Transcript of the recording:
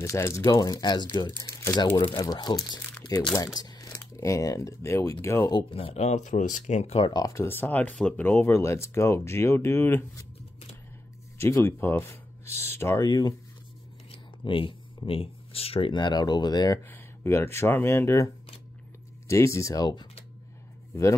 It's as going as good as I would have ever hoped it went. And there we go. Open that up, throw the scan card off to the side, flip it over. Let's go. Geodude, Jigglypuff, Staryu. Let me straighten that out over there. We got a Charmander, Daisy's Help, Venom.